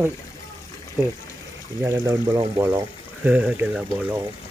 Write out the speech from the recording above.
Ini ada daun bolong-bolong. Adalah bolong.